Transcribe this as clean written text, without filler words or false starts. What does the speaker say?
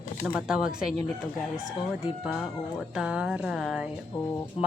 Ano matawag sa inyo nito, guys? Oh, di ba? Oh, taray. Oh,